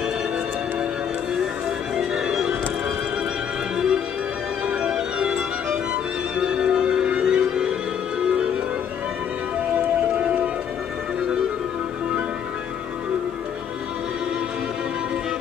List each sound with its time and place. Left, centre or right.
2.0 s music: centre
3.7 s music: centre
9.8 s music: right